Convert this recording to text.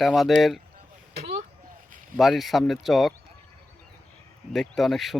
আমাদের বাড়ির সামনে চক, দেখতে অনেক সুন্দর।